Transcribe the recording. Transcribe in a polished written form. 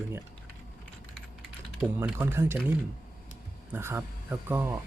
เนี่ย ปุ่มมันค่อนข้างจะนิ่ม นะครับ แล้วก็